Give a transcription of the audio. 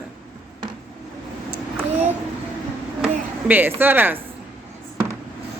1, 2. 2, સરસ.